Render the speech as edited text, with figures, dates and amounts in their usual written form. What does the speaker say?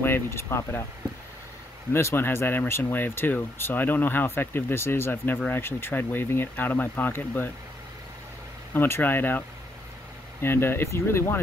Wave, you just pop it out. And this one has that Emerson wave too, so I don't know how effective this is. I've never actually tried waving it out of my pocket, but I'm gonna try it out. And if you really wanted